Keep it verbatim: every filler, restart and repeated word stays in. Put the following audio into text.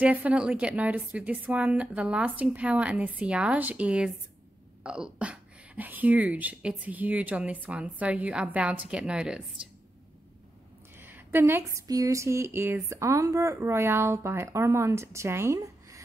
Definitely get noticed with this one. The lasting power and the sillage is uh, huge. It's huge on this one, so you are bound to get noticed. The next beauty is Ombre Royale by Ormonde Jayne.